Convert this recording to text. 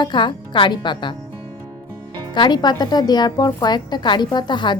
রাখা কারি পাতা। কারি পাতাটা দেওয়ার পর কয়েকটা কারি পাতা হাত